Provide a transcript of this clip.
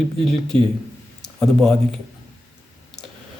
ക്രെഡിബിലിറ്റിയെ അത് ബാധിക്കും.